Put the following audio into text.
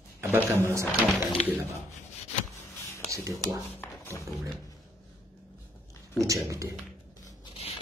Abakar Malassa, quand on t'a enlevé là-bas, c'était quoi ton problème? Où tu habitais?